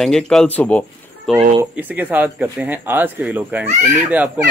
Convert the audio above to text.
जाएंगे कल सुबह। तो इसी के साथ करते हैं आज के व्लॉग का एंड। उम्मीद है आपको।